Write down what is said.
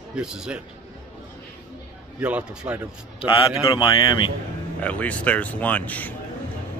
This is it. You'll have to fly to I have to go to Miami. At least there's lunch.